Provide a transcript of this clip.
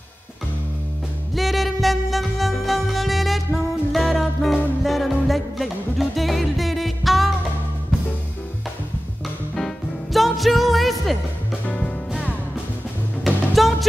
Don't you waste it. Don't